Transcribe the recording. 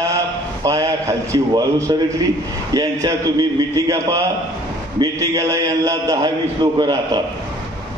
पायाखालची वाळू सरकली. यांच्या तुम्ही मिटिंगा पहा, मिटिंगाला यांना 10-20 लोक राहतात.